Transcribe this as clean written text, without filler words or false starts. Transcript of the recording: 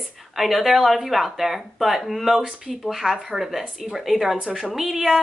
I know there are a lot of you out there, but most people have heard of this, either on social media.